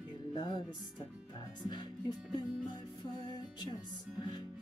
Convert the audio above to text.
Your love is steadfast. You've been my fortress.